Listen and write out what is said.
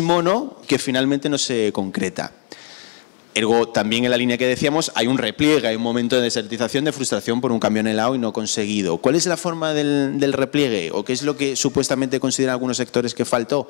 Mono que finalmente no se concreta. Ergo, también en la línea que decíamos, hay un repliegue, hay un momento de desertización, de frustración por un cambio anhelado y no conseguido. ¿Cuál es la forma del repliegue? ¿O qué es lo que supuestamente consideran algunos sectores que faltó?